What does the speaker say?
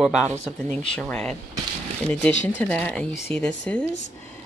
Bottles of the Ningxia Red. In addition to that, and you see this is